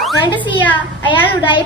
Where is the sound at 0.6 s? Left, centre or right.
Left.